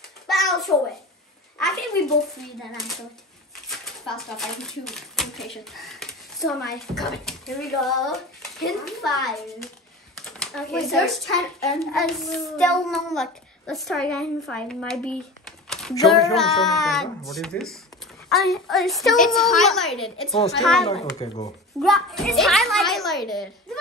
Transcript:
But I'll show it. Actually, we both read and I show it. Fast up, I'm too impatient. So am I. Here we go. Hint 5. Okay, wait, so there's 10 and still no luck. Let's try again. Hint 5 might be. Show me, show me, show me. What is this? I still it's highlighted. It's oh, still highlighted. Okay, go. It's highlighted.